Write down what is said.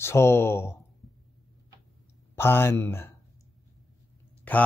소, 반, 가.